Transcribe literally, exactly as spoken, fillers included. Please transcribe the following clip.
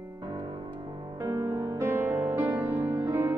(no speech)